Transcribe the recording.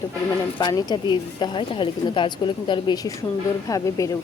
পরিমাণে পানিটা দিয়ে দিতে হয়, তাহলে কিন্তু গাছগুলো কিন্তু আরও বেশি সুন্দরভাবে বেড়ে।